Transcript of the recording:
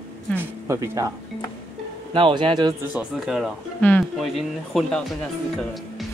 会比较好。那我现在就是只锁4颗了，我已经混到剩下4颗了。